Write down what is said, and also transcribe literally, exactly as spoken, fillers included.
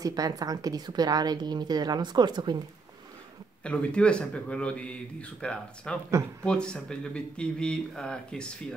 Si pensa anche di superare il limite dell'anno scorso, quindi. E l'obiettivo è sempre quello di, di superarsi, no? Quindi porsi sempre gli obiettivi eh, che sfidano.